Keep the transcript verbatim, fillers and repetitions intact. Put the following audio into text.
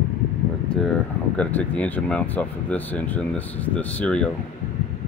Right there. I've got to take the engine mounts off of this engine. This is the Sirio.